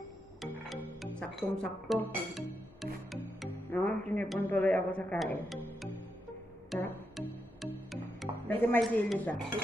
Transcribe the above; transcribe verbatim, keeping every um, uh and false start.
Saktong-sakto. No, sinipon tuloy ako sa kain. Sarap. Kasi may sili siya.